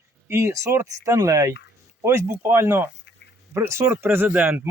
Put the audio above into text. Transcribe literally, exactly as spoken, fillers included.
І сорт Стенлей. Ось буквально пр- сорт Президент.